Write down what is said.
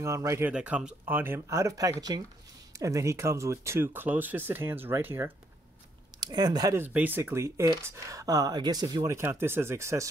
On right here that comes on him out of packaging, and then he comes with two closed-fisted hands right here. And that is basically it. I guess if you want to count this as accessory.